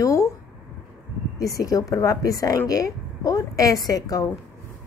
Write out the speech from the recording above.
You, इसी के ऊपर वापस आएंगे और ऐसे कर्व।